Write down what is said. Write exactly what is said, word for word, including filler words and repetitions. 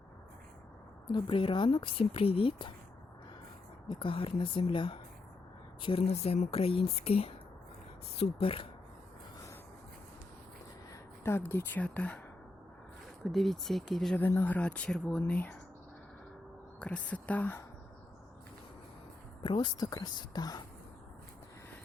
Добрий ранок, всім привіт. Яка гарна земля. Чорнозем український. Супер. Так, дівчата, подивіться, який вже виноград червоний. Красота. Просто красота.